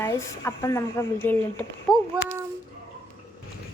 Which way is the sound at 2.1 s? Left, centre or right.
Centre.